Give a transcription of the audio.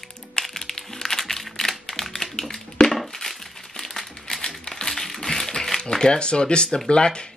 Okay, so this is the black.